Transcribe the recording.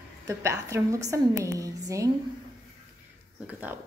The bathroom looks amazing. Look at that.